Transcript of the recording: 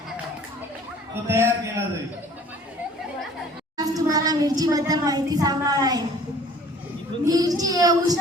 तो तयार केला जाईल. आज तुम्हाला मिरचीबद्दल माहिती सांगणार आहे. मिरची हे उष्ण.